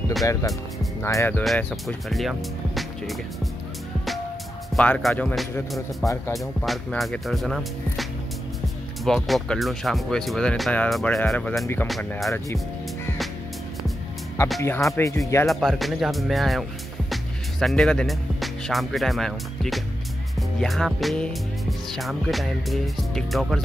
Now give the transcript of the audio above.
दोपहर तक नहाया धोया सब कुछ कर लिया, ठीक है। पार्क आ जाऊँ, मैंने सोचा थोड़ा सा पार्क आ जाऊँ, पार्क में आके थोड़ा सा ना वॉक वॉक कर लूँ। शाम को ऐसी वज़न इतना ज़्यादा बढ़ जा रहा है, वज़न भी कम करना है यार, अजीब। अब यहाँ पे जो ये वाला पार्क है ना जहाँ पे मैं आया हूँ, संडे का दिन है, शाम के टाइम आया हूँ, ठीक है। यहाँ पे शाम के टाइम पे टिकटॉकर्स।